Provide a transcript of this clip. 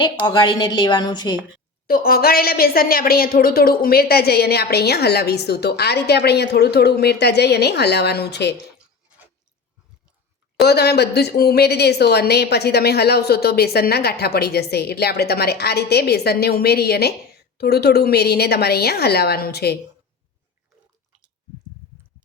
ઓગાળીને જ લેવાનું છે. તો ઓગાળેલા બેસનને આપણે અહીંયા થોડું થોડું ઉમેરતા જઈ અને આપણે અહીંયા હલાવીશું. તો આ રીતે આપણે અહીંયા થોડું થોડું ઉમેરતા જઈ અને હલાવવાનું છે. તો તમે બધું જ ઉમેરી દેશો અને પછી તમે હલાવશો તો બેસનના ગાંઠા પડી જશે. એટલે આપણે તમારે આ રીતે બેસનને ઉમેરી અને થોડું થોડું ઉમેરીને તમારે અહીંયા હલાવવાનું છે.